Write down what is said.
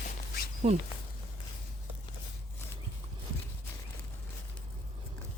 หุ่น